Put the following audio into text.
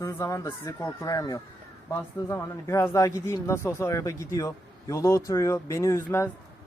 Zaman da size korku vermiyor. Bastığı zaman hani biraz daha gideyim, nasıl olsa araba gidiyor. Yola oturuyor, beni üzmez.